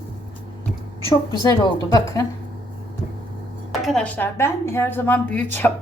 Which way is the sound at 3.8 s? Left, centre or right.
Centre.